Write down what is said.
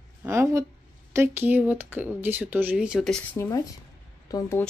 А вот такие вот, здесь вот тоже, видите, вот если снимать, то он получается.